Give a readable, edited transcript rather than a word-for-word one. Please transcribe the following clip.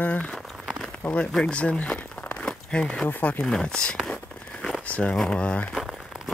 I'll let Riggs and Hank go fucking nuts. So,